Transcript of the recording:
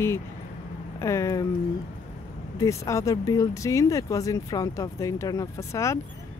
This other building that was in front of the internal facade.